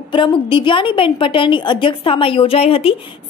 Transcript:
પ્રમુખ દિવ્યાનીબેન પટેલની અધ્યક્ષતામાં યોજાઈ હતી.